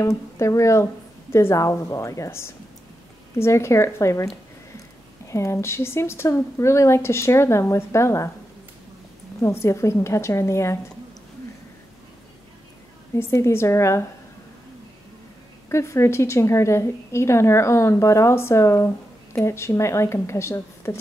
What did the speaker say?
They're real dissolvable, I guess. These are carrot flavored. And she seems to really like to share them with Bella. We'll see if we can catch her in the act. They say these are good for teaching her to eat on her own, but also that she might like them because of the